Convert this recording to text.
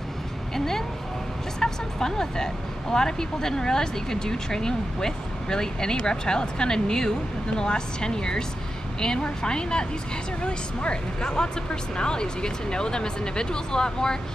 And then just have some fun with it. A lot of people didn't realize that you could do training with really any reptile. It's kind of new within the last 10 years. And we're finding that these guys are really smart and they've got lots of personalities. You get to know them as individuals a lot more.